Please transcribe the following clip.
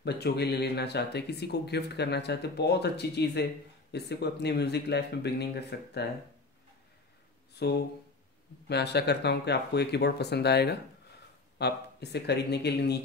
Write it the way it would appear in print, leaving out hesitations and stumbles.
बच्चों के लिए लेना चाहते हैं, किसी को गिफ्ट करना चाहते हैं, बहुत अच्छी चीज़ है। इससे कोई अपनी म्यूज़िक लाइफ में बिगनिंग कर सकता है। मैं आशा करता हूँ कि आपको ये कीबोर्ड पसंद आएगा। आप इसे ख़रीदने के लिए नीचे।